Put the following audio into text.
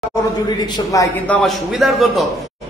কোনো জুরিডিকশন নাই, কিন্তু আমার সুবিধার জন্য।